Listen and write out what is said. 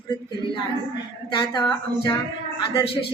केलेला आहे. त्यात आमच्या आदर्श.